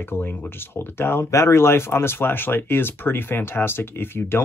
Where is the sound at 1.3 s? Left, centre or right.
Left.